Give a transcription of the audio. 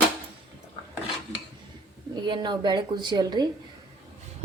ಈಗೇನು ನಾವು ಬ್ಯಾಳೆ ಕುದಿಸಿವಲ್ರಿ.